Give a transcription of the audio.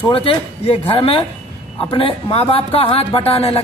छोड़ के ये घर में अपने माँ बाप का हाथ बटाने लगे।